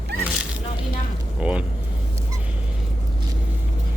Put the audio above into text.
Ano inam? One.